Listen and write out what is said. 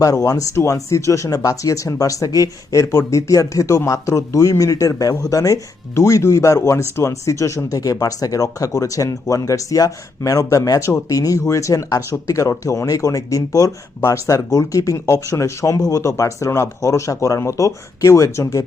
1-1 সিচুয়েশনে বাঁচিয়েছেন বার্সাকে। এরপর দ্বিতীয়ার্ধে তো মাত্র 2 মিনিটের ব্যবধানে দুইবার 1-1 সিচুয়েশন থেকে বার্সাকে রক্ষা করেছেন Juan Garcia. Man of the ম্যাচও তিনিই হয়েছেন। আর সত্যিকার অর্থে অনেক অনেক দিন পর বার্সার গোলকিপিং অপশনে সম্ভবত বার্সেলোনা ভরসা করার মতো কেউ একজনকে।